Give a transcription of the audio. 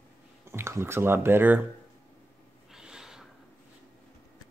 Looks a lot better.